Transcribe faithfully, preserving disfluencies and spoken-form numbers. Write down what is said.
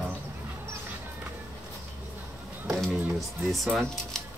Let me use this one.